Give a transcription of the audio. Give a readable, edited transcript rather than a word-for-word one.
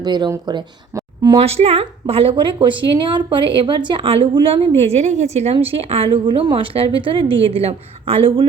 এরকম করে। মশলা ভালো করে কষিয়ে নেওয়ার পরে এবার যে আলুগুলো আমি ভেজে রেখেছিলাম সেই আলুগুলো মশলার ভিতরে দিয়ে দিলাম। আলুগুলো।